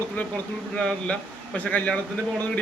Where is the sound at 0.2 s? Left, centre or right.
Left.